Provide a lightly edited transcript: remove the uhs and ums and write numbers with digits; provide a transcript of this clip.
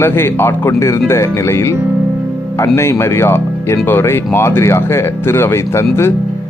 உலகை ஆட்கொண்டிருந்த நிலையில் அன்னை மரியா என்பவரை மாதிரியாக திரு அவை தந்து